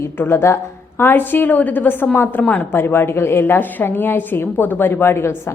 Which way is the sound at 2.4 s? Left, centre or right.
Left.